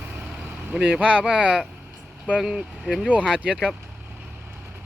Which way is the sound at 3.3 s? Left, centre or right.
Centre.